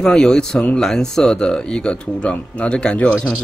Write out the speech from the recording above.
地方有一层蓝色的一个涂装，那这感觉好像是。